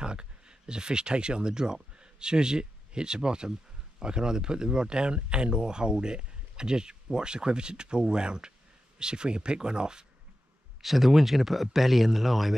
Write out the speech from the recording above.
Tug as the fish takes it on the drop. As soon as it hits the bottom, I can either put the rod down and or hold it and just watch the quiver to pull round. See if we can pick one off. So the wind's going to put a belly in the line.